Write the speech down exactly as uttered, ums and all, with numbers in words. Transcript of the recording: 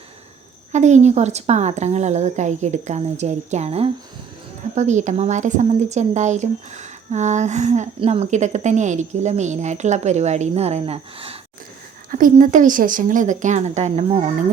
അത് കഴിഞ്ഞ് കുറച്ച് പാത്രങ്ങളുള്ളത് കഴുകിയെടുക്കാമെന്ന് വിചാരിക്കുകയാണ്. അപ്പോൾ വീട്ടമ്മമാരെ സംബന്ധിച്ച് എന്തായാലും നമുക്കിതൊക്കെ തന്നെയായിരിക്കുമല്ലോ മെയിനായിട്ടുള്ള പരിപാടി എന്ന് പറയുന്നത്. അപ്പോൾ ഇന്നത്തെ വിശേഷങ്ങൾ ഇതൊക്കെയാണ് കേട്ടോ. എന്റെ മോർണിംഗ്.